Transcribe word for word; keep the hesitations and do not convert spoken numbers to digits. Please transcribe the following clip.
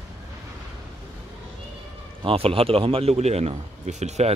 آه في الهضرة هما الأولين، في الفعل.